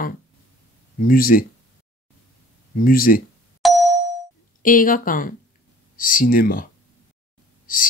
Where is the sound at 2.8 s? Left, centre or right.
Left.